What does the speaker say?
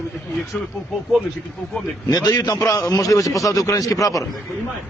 Ви такі, якщо ви полковник чи підполковник, Не дають нам можливості поставити український прапор. Понімаєте?